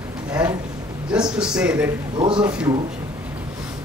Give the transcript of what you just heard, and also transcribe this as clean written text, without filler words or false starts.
And just to say that those of you